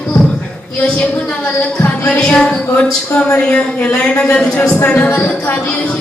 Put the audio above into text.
యోసేపు, నా వల్ల కాదు. మరియా, యోసేపు. ఓర్చుకో మరియా, ఎలా అయినా గది చూస్తాను. నా వల్ల కాదు యోసేపు.